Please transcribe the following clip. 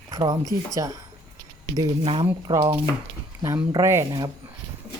พร้อมที่จะ ดื่มน้ำกรอง น้ำแร่นะครับ